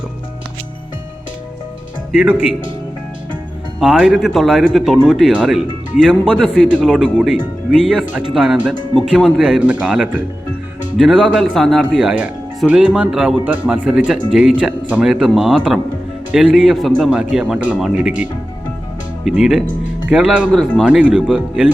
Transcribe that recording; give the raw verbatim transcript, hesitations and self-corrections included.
ഇടുക്കി ആയിരത്തി തൊള്ളായിരത്തി തൊണ്ണൂറ്റിയാറിൽ എൺപത് സീറ്റുകളോടുകൂടി വി എസ് അച്യുതാനന്ദൻ മുഖ്യമന്ത്രിയായിരുന്ന കാലത്ത് ജനതാദൾ സ്ഥാനാർത്ഥിയായ സുലൈമാൻ റാവുത്തർ മത്സരിച്ച ജയിച്ച സമയത്ത് മാത്രം L D F സ്വന്തമാക്കിയ മണ്ഡലമാണ് ഇടുക്കി. പിന്നീട് കേരള കോൺഗ്രസ് മാണി ഗ്രൂപ്പ് എൽ.